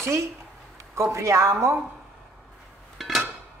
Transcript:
Sì, copriamo.